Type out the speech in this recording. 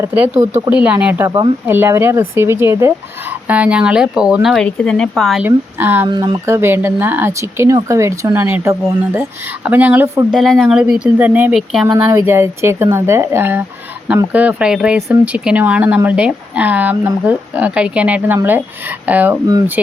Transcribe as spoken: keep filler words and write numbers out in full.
Birthday തൂത്തുക്കുടിയിലാണ് കേട്ടോ. അപ്പം എല്ലാവരെയും റിസീവ് ചെയ്ത് ഞങ്ങൾ പോകുന്ന വഴിക്ക് തന്നെ പാലും നമുക്ക് വേണ്ടുന്ന ചിക്കനും ഒക്കെ മേടിച്ചുകൊണ്ടാണ് കേട്ടോ പോകുന്നത്. അപ്പം ഞങ്ങൾ ഫുഡെല്ലാം ഞങ്ങൾ വീട്ടിൽ തന്നെ വെക്കാമെന്നാണ് വിചാരിച്ചേക്കുന്നത്. നമുക്ക് ഫ്രൈഡ് റൈസും ചിക്കനുമാണ് നമ്മളുടെ നമുക്ക് കഴിക്കാനായിട്ട് നമ്മൾ.